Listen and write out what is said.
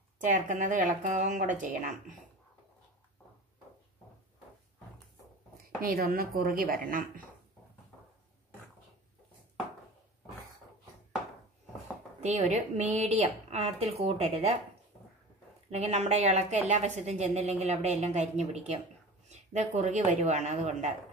ചേർക്കുന്നത് ഇളക്കുകയും കൂടെ ചെയ്യണം. ഇനി ഇതൊന്ന് കുറുകി വരണം. തീ ഒരു മീഡിയം ആത്തിൽ കൂട്ടരുത്, അല്ലെങ്കിൽ നമ്മുടെ ഇളക്കം എല്ലാ വശത്തും ചെന്നില്ലെങ്കിൽ അവിടെ എല്ലാം കരിഞ്ഞു പിടിക്കും. ഇത് കുറുകി വരുവാണ്. അതുകൊണ്ട്.